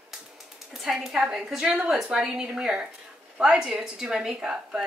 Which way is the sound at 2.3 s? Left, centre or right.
Centre.